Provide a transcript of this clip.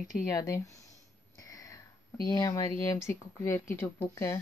मीठी यादें। ये हमारी AMC cookware की जो बुक है।